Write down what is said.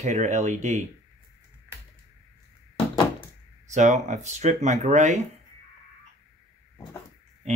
LED. So I've stripped my gray.